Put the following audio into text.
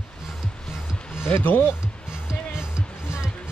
え、どう？